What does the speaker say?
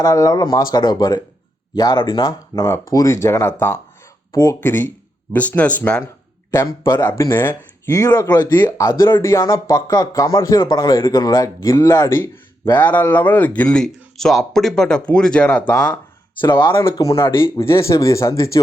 லெவலில் மாஸ் காட்ட வைப்பார். யார் அப்படின்னா நம்ம பூரி ஜெகநாத் தான். போக்கிரி, பிஸ்னஸ்மேன், டெம்பர் அப்படின்னு ஹீரோக்களை வச்சு அதிரடியான பக்கா கமர்ஷியல் படங்களை எடுக்கிறதுல கில்லாடி, வேற லெவல் கில்லி. ஸோ அப்படிப்பட்ட பூரி ஜெகநாத் தான் சில வாரங்களுக்கு முன்னாடி விஜய் சேதுபதியை சந்தித்து.